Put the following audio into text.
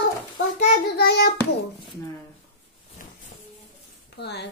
Portato da Giappone. Ecco. Poi.